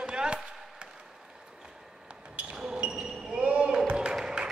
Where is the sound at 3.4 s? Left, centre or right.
Right.